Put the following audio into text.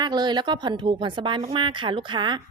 ๆเลย แล้วก็ผ่อนถูกผ่อนสบายมากๆค่ะลูกค้า